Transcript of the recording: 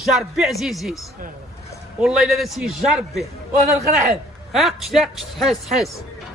Rebbi ɛziz-is. Wellah ila d as-yejja Rebbi. Wa d lxir. Aqect, aqect, ḥess, ḥess.